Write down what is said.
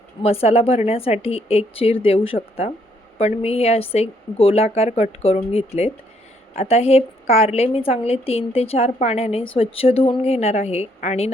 मसाला भरण्यासाठी एक चीर देऊ शकता, पण मी हे असे गोलाकार कट करून घेतलेत. आता हे कारले मी चांगले 3 ते 4 पाण्याने स्वच्छ धुवून घेणार आहे आणि.